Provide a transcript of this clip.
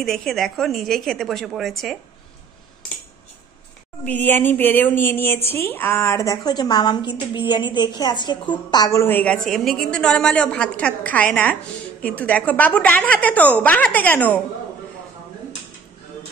দেখে দেখো নিজেই খেতে বসে পড়েছে। বিরিয়ানি বেড়েও নিয়ে নিয়েছি। আর দেখো যে মামাম কিন্তু বিরিয়ানি দেখে আজকে খুব পাগল হয়ে গেছে। এমনি কিন্তু নর্মালি ও ভাত টাত খায় না, কিন্তু দেখো বাবু ডান হাতে তো, বাঁ হাতে কেন?